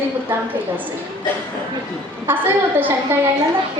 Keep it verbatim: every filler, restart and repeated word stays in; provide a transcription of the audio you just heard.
मुद्दाम केलं असेल, असंही होतं, शंका यायला लागते.